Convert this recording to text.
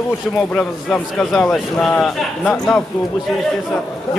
Лучшим образом сказалось на автобусе, естественно.